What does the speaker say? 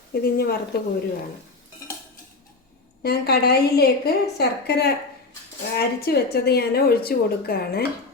ഇതിഞ്ഞ് വറുത്ത് കോരുകയാണ്. ഞാൻ കടായിലേക്ക് ശർക്കര അരിച്ച് വെച്ചത് ഞാൻ ഒഴിച്ചു കൊടുക്കുകയാണ്.